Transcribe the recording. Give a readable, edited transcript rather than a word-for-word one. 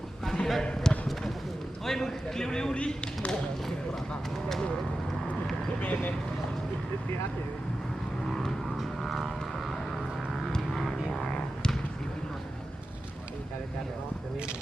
เฮ้ยมึงเร็วๆดิ